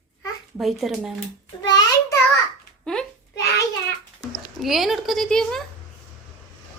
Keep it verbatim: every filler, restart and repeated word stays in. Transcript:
ಬೈತಾರೆ ಮ್ಯಾಮ್. ಹ್ಞೂ, ಏನು ಹಿಡ್ಕೋತಿದ್ದೀವ?